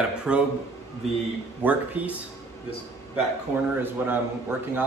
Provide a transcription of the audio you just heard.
Got to probe the workpiece. This back corner is what I'm working off.